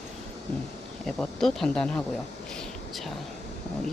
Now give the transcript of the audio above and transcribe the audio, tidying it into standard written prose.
에버도 단단하고요. 자,